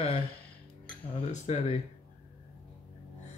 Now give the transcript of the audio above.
Okay. Hold it steady.